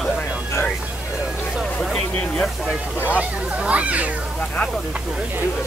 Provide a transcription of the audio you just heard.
We came in yesterday for the hospital insurance, and I thought it was going to do.